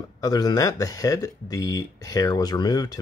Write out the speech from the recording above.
Other than that, the head, the hair was removed to